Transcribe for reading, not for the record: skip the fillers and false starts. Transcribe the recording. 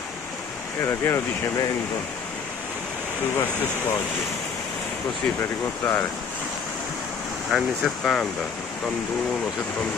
Era pieno di cemento su questi scogli, così per ricordare anni 70, 81, 79.